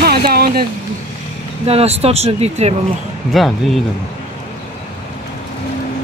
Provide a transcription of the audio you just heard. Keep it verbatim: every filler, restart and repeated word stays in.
A da, onda da nas točno di trebamo. Da, di idemo.